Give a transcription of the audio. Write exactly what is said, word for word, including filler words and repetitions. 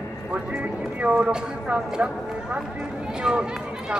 ごじゅういちびょうろくさん、ラップさんじゅうにびょういちさん。